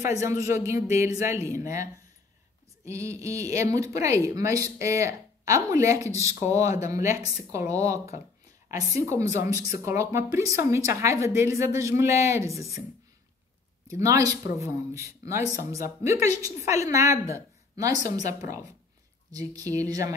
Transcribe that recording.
Fazendo o joguinho deles ali, né? E é muito por aí. Mas a mulher que discorda, a mulher que se coloca, assim como os homens que se colocam, mas principalmente a raiva deles é das mulheres, assim. Que nós provamos, nós somos a... Mesmo que a gente não fale nada, nós somos a prova de que eles jamais.